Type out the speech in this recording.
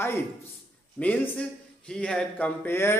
Means he had compared.